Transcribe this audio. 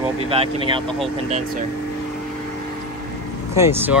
We'll be vacuuming out the whole condenser. Okay, so